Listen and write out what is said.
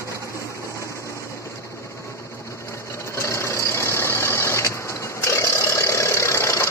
(no speech)